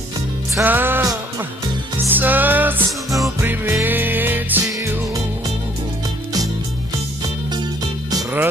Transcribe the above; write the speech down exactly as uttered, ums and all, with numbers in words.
Там сосну приметил.